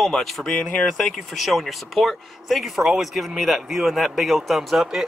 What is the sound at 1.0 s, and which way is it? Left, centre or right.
Speech, centre.